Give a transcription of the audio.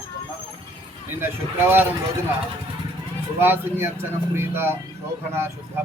నిన్న శుక్రవారం రోజున సువాసిని అర్చన ప్రీత శోభన శుద్ధ.